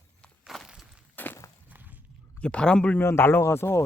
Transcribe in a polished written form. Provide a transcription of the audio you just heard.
이게 바람 불면 날아가서.